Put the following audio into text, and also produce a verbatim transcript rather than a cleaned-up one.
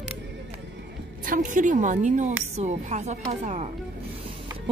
참기름 많이 넣었어. 바삭바삭.